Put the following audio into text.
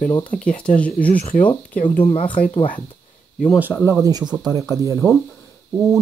بيلوطه كيحتاج جوج خيوط كيعقدوا مع خيط واحد. اليوم ان شاء الله غادي نشوفوا الطريقة ديالهم.